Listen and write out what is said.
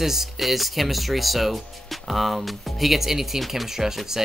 His chemistry, so he gets any team chemistry, I should say.